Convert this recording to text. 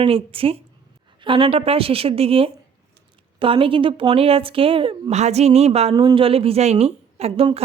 নিচ্ছি। রান্নাটা প্রায় শেষের দিকে। তো আমি কিন্তু পনির আজকে ভাজিনি বা নুন জলে ভিজাইনি, একদম।